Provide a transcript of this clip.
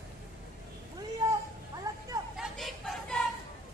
Mulia, Alaknya. Cantik Barudak.